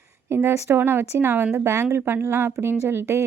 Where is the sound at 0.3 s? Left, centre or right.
Right.